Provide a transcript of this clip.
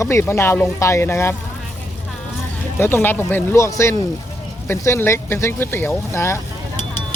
เขาบีบมะนาวลงไปนะครับ แล้วตรงนั้นผมเห็นลวกเส้นเป็นเส้นเล็กเป็นเส้นก๋วยเตี๋ยวนะฮะ